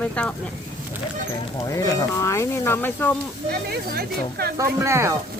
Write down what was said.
ไม่เต้าเนี่ย แกงหอยนะครับ หอยนี่หน่อไม้ส้ม ต้มแล้ว